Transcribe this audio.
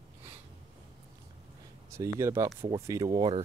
So you get about 4 feet of water.